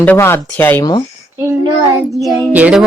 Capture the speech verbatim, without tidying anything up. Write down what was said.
రెండవ అధ్యాయము రెండవ అధ్యాయం. ఏడవ.